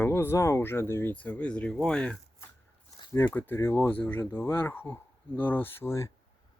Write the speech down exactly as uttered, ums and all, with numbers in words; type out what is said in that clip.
Лоза вже, дивіться, визріває. Некоторі лози вже доверху доросли.